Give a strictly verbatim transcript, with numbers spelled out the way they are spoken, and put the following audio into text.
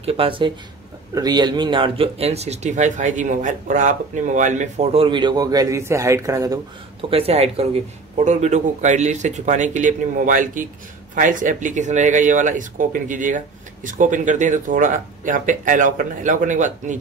के पास है Realme Narzo N sixty five five G mobile और आप अपने मोबाइल में फ़ोटो और वीडियो को गैलरी से हाइड करना चाहते हो तो कैसे हाइड करोगे। फोटो और वीडियो को गैलरी से छुपाने के लिए अपने मोबाइल की फाइल्स एप्लीकेशन रहेगा ये वाला, इसको ओपन कीजिएगा। इसको ओपन करते हैं तो थोड़ा यहाँ पे अलाउ करना, अलाउ करने के बाद नीचे।